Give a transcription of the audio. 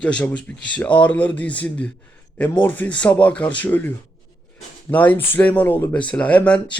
Yaşamış bir kişi. Ağrıları dinsin diye. Morfin sabaha karşı ölüyor. Naim Süleymanoğlu mesela hemen.